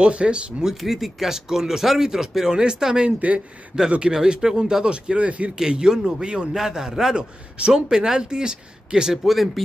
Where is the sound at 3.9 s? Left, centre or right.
Right.